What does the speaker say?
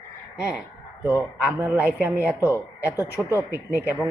হ্যাঁ, তো আমার লাইফে আমি এত এত ছোট পিকনিক এবং।